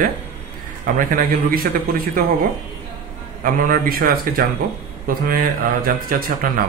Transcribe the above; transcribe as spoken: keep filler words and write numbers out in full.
আমরা এখানে একজন রোগীর সাথে পরিচিত হব। আমরা ওনার বিষয়ে আজকে জানবো। প্রথমে জানতে চাচ্ছি আপনার নাম।